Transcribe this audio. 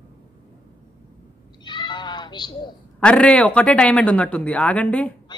Array ఒకటే diamond ఉన్నట్టుంది, ఆగండి.